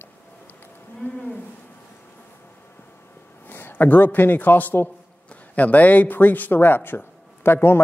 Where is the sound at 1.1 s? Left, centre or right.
Left.